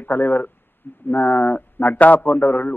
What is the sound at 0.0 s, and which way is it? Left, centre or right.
A man's voice, left.